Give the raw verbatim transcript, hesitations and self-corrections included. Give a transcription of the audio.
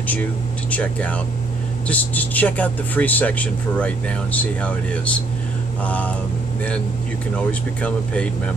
You to check out. Just, just check out the free section for right now and see how it is. Um, then you can always become a paid member.